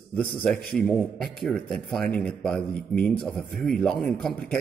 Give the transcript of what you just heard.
This is actually more accurate than finding it by the means of a very long and complicated